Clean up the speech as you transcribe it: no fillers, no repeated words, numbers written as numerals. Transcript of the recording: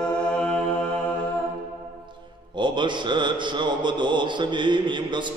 Обышедше обыдоша мя, именем